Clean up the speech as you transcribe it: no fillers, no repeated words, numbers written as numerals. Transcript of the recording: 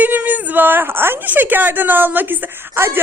Şekerimiz var. Hangi şekerden almak ister? Acaba?